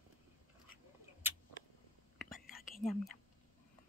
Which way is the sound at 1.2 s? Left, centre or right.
Centre.